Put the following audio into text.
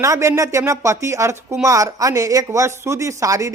સનાબેનને તેમના પતિ અર્થકુમાર અને એક વર્ષ સુધી શારીરિક.